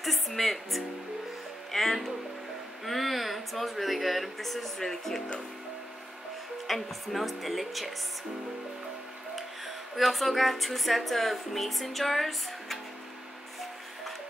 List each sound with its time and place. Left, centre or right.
0.0 s speech: centre
6.7 s speech: centre
9.9 s speech: centre